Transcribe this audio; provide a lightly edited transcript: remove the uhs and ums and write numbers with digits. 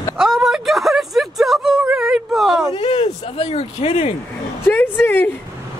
Oh my God, it's a double rainbow! Oh, it is! I thought you were kidding. JC!